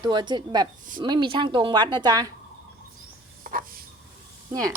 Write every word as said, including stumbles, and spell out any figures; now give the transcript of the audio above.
ตัวที่แบบไม่มีช่างตวงวัดนะจ๊ะ เนี่ย